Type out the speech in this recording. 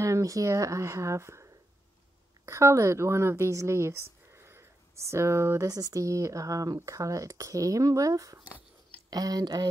Here I have colored one of these leaves. So this is the color it came with, and I